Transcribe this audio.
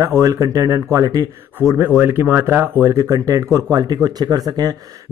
Oil content and quality, food में oil की मात्रा, ऑयल के कंटेंट को और क्वालिटी को अच्छे कर सकें।